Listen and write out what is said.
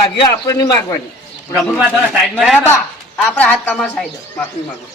માગ્યો, આપણે નહીં માગવાની. ગફુરભા થોડા સાઈડમાં બરાબર, આપણા હાથ તમારા સાઈડ. માફી માગો.